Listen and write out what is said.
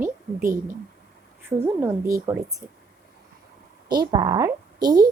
দিইনি, শুধু নুন দিয়েই করেছি। এবার এই